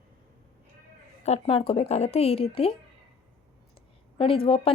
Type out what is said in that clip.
Cut ಮಾಡ್ಕೋಬೇಕಾಗತ್ತೆ ಈ ರೀತಿ. ನೋಡಿ, ಇದು ಓಪನ್.